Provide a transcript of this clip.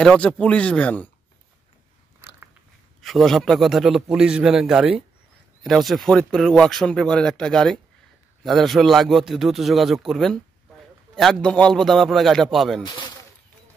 এটা হচ্ছে police van. সোজা সাপটা কথা, এটা হলো পুলিশ ভ্যানের গাড়ি। এটা হচ্ছে ফরিদপুরের ওয়াকশন পেপারের একটা গাড়ি। যাদের আসলে লাগবে অতি দ্রুত যোগাযোগ করবেন, একদম অল্প দামে আপনারা গাড়িটা পাবেন।